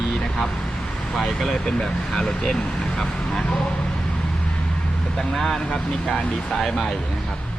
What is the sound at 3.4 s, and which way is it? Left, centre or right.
Speech, left.